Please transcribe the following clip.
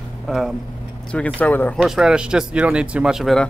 So we can start with our horseradish. Just, you don't need too much of it, huh?